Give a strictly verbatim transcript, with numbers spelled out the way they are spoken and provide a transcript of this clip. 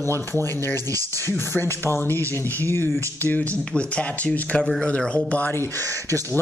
One point, and there's these two French Polynesian huge dudes with tattoos covered over their whole body, just